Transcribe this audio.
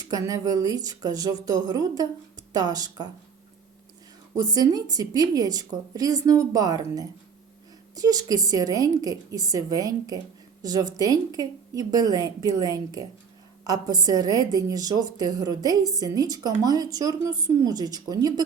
Невеличка жовтогруда пташка. У синиці пір'ячко різнобарвне, трішки сіреньке і сивеньке, жовтеньке і біленьке. А посередині жовтих грудей синичка має чорну смужечку, ніби.